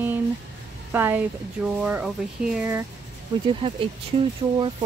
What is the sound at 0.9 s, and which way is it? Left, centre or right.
A woman's voice, centre.